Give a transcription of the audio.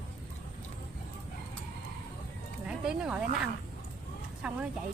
Nãy tí nó ngồi đây nó ăn xong nó chạy.